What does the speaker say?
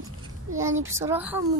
يعني بصراحة.